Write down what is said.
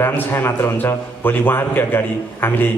रामछाया मात्र हुन्छ। भोलि उहाँहरूकै अगाडि हामीले।